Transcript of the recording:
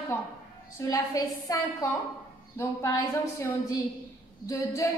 Ans. Cela fait 5 ans. Donc par exemple, si on dit de